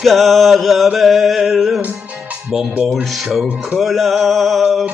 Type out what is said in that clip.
Caramel, bonbon chocolat.